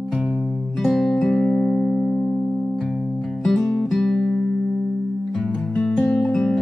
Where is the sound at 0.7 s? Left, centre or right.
Centre.